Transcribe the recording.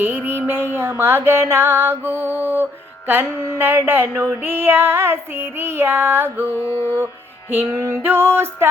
ಹಿರಿಮೆಯ ಮಗನಾಗು, ಕನ್ನಡ ನುಡಿಯ ಸಿರಿಯಾಗು, ಹಿಂದೂಸ್ತಾನ.